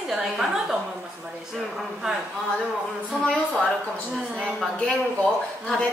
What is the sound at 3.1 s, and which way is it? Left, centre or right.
A woman's voice, centre.